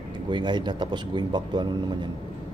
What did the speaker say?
Going ahead na, tapos going back to ano naman yan.